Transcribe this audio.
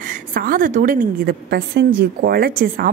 சாதத்தோடு நீங்கள் இதை பிசைஞ்சு குழச்சி.